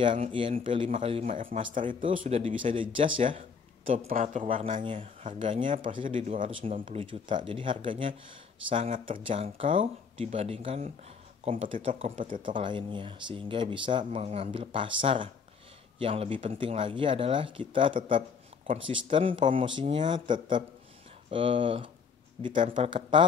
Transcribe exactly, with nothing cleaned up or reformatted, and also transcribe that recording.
Yang I N P lima kali lima F Master itu sudah bisa di-adjust ya temperatur warnanya. Harganya persisnya di dua ratus sembilan puluh juta. Jadi harganya sangat terjangkau dibandingkan kompetitor-kompetitor lainnya, sehingga bisa mengambil pasar. Yang lebih penting lagi adalah kita tetap konsisten promosinya, tetap eh, ditempel ketat.